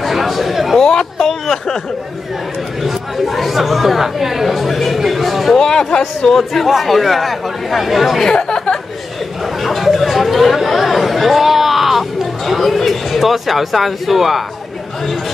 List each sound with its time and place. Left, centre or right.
0.0 s chatter: centre
0.7 s speech: left
2.8 s chatter: centre
5.6 s speech: centre
6.3 s speech: centre
8.4 s a sound: left
9.6 s chatter: centre